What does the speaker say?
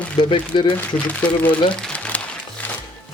Bebekleri, çocukları böyle.